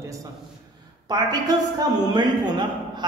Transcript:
Particles का movement होना।